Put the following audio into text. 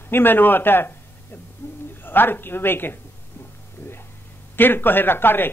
Nimenomaan tämä kirkkoherra Kare.